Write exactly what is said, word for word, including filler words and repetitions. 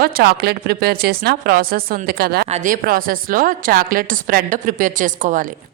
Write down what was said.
Chocolate prepare చేసిన process ఉంది కదా, అదే ప్రాసెస్లో chocolate spread prepare చేసుకోవాలి.